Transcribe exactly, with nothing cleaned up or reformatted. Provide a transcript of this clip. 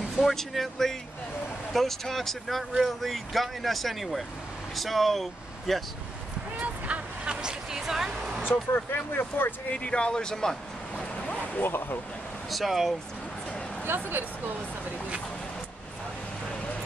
Unfortunately, those talks have not really gotten us anywhere. So, yes. Can I ask um, how much the fees are? So for a family of four, it's eighty dollars a month. Whoa. So. We also go to school with somebody who's.